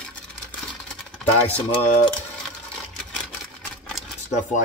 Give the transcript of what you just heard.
Dice them up, stuff like